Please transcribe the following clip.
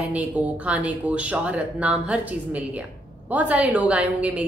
रहने को, खाने को, शोहरत, नाम, हर चीज मिल गया। बहुत सारे लोग आए होंगे मेरी।